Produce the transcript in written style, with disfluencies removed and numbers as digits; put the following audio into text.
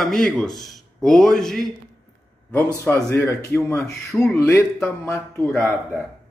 Amigos, hoje vamos fazer aqui uma chuleta maturada.